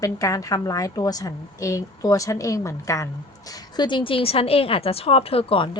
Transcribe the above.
เป็นการทำร้ายตัวฉันเองเหมือนกัน คือจริงๆ ฉันเองอาจจะชอบเธอก่อน